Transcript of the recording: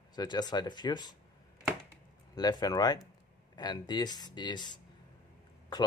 So just like the fuse, left and right, and this is closed.